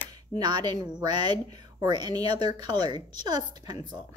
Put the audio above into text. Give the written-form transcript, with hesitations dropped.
Not in red or any other color, just pencil.